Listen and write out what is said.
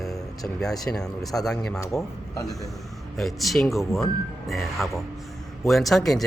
정비하시는 우리 사장님하고 예, 친구분, 네, 하고 우연찮게 이제.